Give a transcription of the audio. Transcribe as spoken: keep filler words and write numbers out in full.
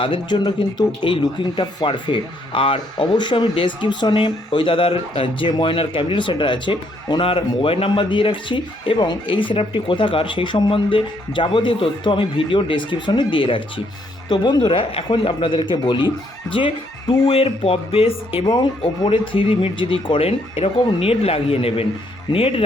তাদের জন্য কিন্তু এই লুকিংটা পারফেক্ট। আর অবশ্যই আমি ডেসক্রিপশনে ওই দাদার যে ময়নার ক্যাবিনেট সেন্টার আছে ওনার মোবাইল নাম্বার দিয়ে রাখছি এবং এই সেট আপটি কোথাকার সেই সম্বন্ধে যাবতীয় তথ্য আমি ভিডিও ডেসক্রিপশনে দিয়ে রাখছি। তো বন্ধুরা, এখন আপনাদেরকে বলি যে টু এর পপ বেস এবং ওপরে থ্রি মিট যদি করেন, এরকম নেট লাগিয়ে নেবেন। নেট।